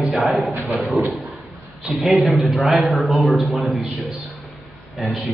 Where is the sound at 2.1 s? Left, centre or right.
Centre.